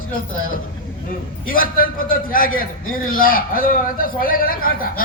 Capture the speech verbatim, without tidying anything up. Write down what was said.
ಹೇಳ್ತಾರೆ ಯಾರಾದ್ರು? ಹ್ಮ್. ಇವತ್ತಿನ ಪದ್ಧತಿ ಹಾಗೆ ಅದು. ನೀರಿಲ್ಲ. ಅದು ಅಂತ ಸೊಳ್ಳೆಗಳ ಕಾಟ.